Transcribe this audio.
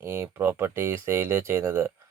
ഈ property sale ചെയ്യുന്നത്.